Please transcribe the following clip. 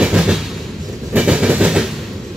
(no speech)